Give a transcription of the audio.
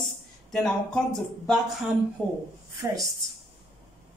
Then I'll cut the back armhole first.